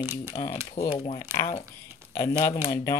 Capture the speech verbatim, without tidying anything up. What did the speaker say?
You um, pull one out, another one don't.